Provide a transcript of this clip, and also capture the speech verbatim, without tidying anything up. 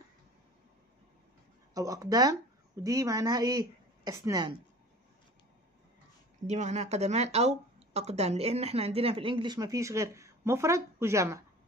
أو أقدام، ودي معناها إيه؟ أسنان. دي معناها قدمان أو أقدام، لأن إحنا عندنا في ال English ما فيش غير مفرد وجمع.